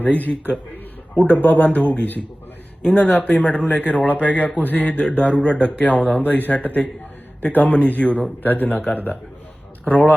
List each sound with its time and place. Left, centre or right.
0.0 s speech: left
4.2 s speech: left
5.2 s speech: left
5.5 s speech: left
9.8 s speech: left